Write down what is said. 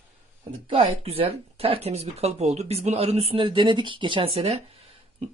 Gayet güzel, tertemiz bir kalıp oldu. Biz bunu arının üstünde de denedik geçen sene.